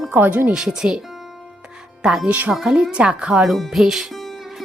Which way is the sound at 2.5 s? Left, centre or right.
Centre.